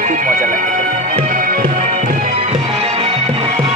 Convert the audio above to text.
খুব মজা লাগে।